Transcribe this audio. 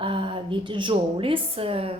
від Joulis.